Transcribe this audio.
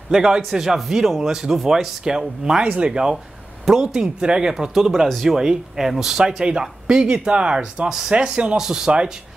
Legal aí que vocês já viram o lance do Voices, que é o mais legal. Pronta entrega para todo o Brasil aí, no site aí da P Guitars. Então acessem o nosso site.